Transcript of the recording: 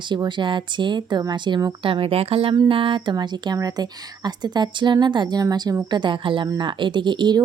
মাসি বসে আছে, তো মাসির মুখটা আমি দেখালাম না, তো মাসি ক্যামেরাতে আসতে চাচ্ছিল না, তার জন্য মাসির মুখটা দেখালাম না। এদিকে ইরু।